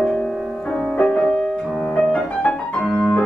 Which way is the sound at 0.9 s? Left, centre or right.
Centre.